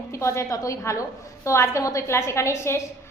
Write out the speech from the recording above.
মুক্তি পাওয়া যায় ততই ভালো। তো আজকের মতো ক্লাস এখানেই শেষ।